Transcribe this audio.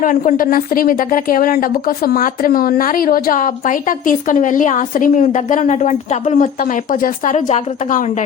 అనుకుంటున్న స్త్రీ మీ దగ్గర కేవలం డబ్బు కోసం మాత్రమే ఉన్నారు. ఈ రోజు ఆ బయటకు తీసుకుని వెళ్ళి ఆ స్త్రీ మీ దగ్గర ఉన్నటువంటి డబ్బులు మొత్తం అయిపోజేస్తారు. జాగ్రత్తగా ఉండండి.